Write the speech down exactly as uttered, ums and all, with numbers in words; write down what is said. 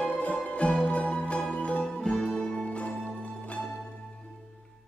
(no speech)